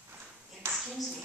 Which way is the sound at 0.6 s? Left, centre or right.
Right.